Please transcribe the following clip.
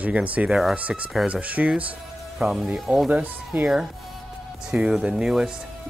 As you can see, there are 6 pairs of shoes, from the oldest here to the newest.